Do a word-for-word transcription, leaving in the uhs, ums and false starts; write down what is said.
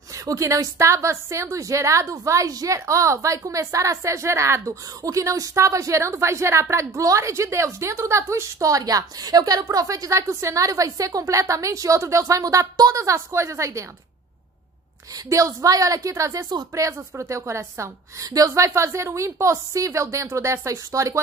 O que não estava sendo gerado vai ger... ó, vai começar a ser gerado. O que não estava gerando vai gerar para a glória de Deus dentro da tua história. Eu quero profetizar que o cenário vai ser completamente outro. Deus vai mudar todas as coisas aí dentro. Deus vai, olha aqui, trazer surpresas para o teu coração. Deus vai fazer o impossível dentro dessa história.